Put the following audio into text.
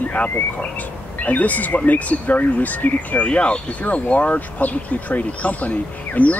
The apple cart. And this is what makes it very risky to carry out. If you're a large publicly traded company and you're